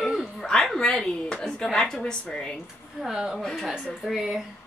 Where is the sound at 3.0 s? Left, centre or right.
Centre.